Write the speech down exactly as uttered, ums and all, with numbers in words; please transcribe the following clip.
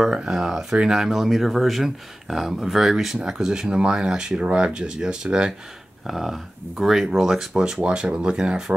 Uh, thirty-nine millimeter version, um, a very recent acquisition of mine. Actually, it arrived just yesterday. Uh, great Rolex sports watch I've been looking at for